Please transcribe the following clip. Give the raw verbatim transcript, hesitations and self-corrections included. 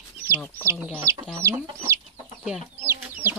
Một con gà trống chưa?